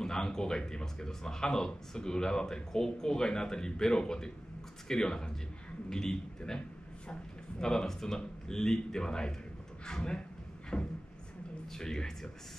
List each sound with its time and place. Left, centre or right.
0.0 s speech: centre